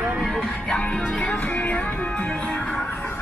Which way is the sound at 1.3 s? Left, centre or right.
Left.